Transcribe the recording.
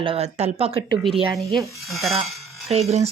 ತಲಪ್ಪಾಕಟ್ಟು ಬಿರಿಯಾನಿಗೆ ಒಂಥರ ಫ್ರೇಗ್ರೆನ್ಸ್.